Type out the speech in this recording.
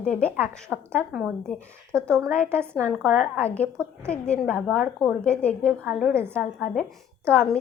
দেবে এক সপ্তাহের মধ্যে। তো তোমরা এটা স্নান করার আগে প্রত্যেক দিন ব্যবহার করবে, দেখবে ভালো রেজাল্ট পাবে। তো আমি।